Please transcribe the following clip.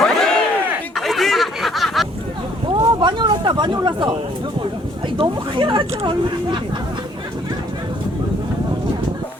오, 많이 올랐다, 많이 올랐어. 아니, 너무 크게 나왔잖아, 얼굴이.